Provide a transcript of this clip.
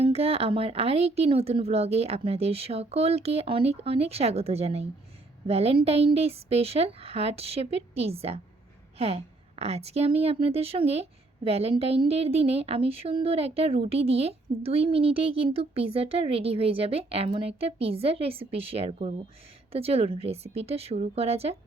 প্রিয়াঙ্কা, আমার আর একটি নতুন ব্লগে আপনাদের সকলকে অনেক অনেক স্বাগত জানাই। Valentine day special heart শেপের পিৎজা। হ্যাঁ, আজকে আমি আপনাদের সঙ্গে ভ্যালেন্টাইন ডের দিনে আমি সুন্দর একটা রুটি দিয়ে 2 মিনিটেই কিন্তু পিৎজাটা রেডি হয়ে যাবে এমন একটা পিৎজার রেসিপি শেয়ার করব। তো চলুন রেসিপিটা শুরু করা যাক।